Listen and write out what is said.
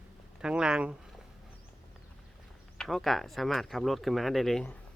ทางล่าง เฮากะสามารถขับรถขึ้นมาได้เลย